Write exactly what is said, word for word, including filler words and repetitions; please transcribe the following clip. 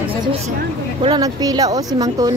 Wala nagpila oh si Mang Tony.